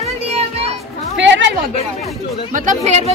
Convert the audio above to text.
Farewell बहुत बढ़िया, मतलब फेयरवेल।